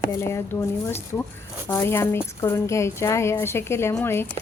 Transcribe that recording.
आपल्याला या दोन्ही वस्तू ह्या मिक्स करून घ्यायच्या आहे. असे केल्यामुळे.